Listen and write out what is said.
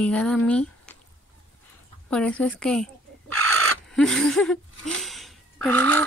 Ligada a mí. Por eso es que... Pero ella